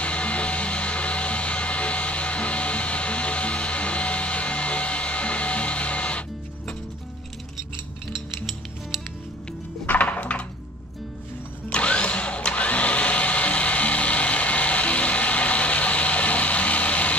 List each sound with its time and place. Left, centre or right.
0.0 s vehicle: left
9.8 s music: left
11.7 s a sound: left